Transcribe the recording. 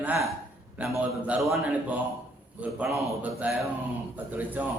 ஏன்னா நம்ம ஒருத்தன் தருவான்னு நினைப்போம். ஒரு பணம் ஒரு 10,000 10 லட்சம்.